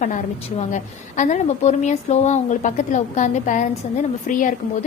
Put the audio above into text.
பண்ண ஆரம்பிச்சிருவாங்க. அதனால் நம்ம பொறுமையாக ஸ்லோவாக அவங்களுக்கு பக்கத்தில் உட்காந்து பேரண்ட்ஸ் வந்து நம்ம ஃப்ரீயாக இருக்கும்போது.